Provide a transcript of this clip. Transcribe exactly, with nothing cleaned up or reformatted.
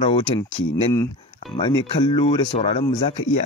Rahoton kenan, amma mai kallo da sauraron mu zaka iya.